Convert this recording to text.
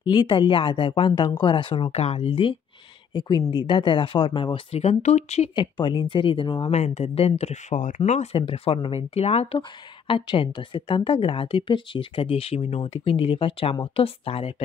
Li tagliate quando ancora sono caldi e quindi date la forma ai vostri cantucci e poi li inserite nuovamente dentro il forno, sempre forno ventilato, a 170 gradi per circa 10 minuti, quindi li facciamo tostare per